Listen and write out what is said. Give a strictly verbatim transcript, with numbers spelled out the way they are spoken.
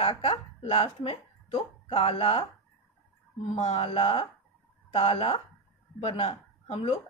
का लास्ट में, तो काला, माला, ताला बना। हम लोग।